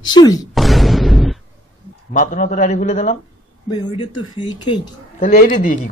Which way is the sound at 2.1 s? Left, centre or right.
Left.